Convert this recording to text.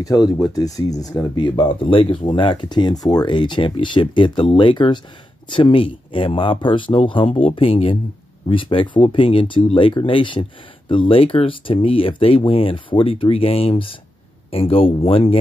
Told you what this season's going to be about. The Lakers will not contend for a championship. If the Lakers, to me, in my personal humble opinion, respectful opinion to Laker Nation, the Lakers, to me, if they win 43 games and go one game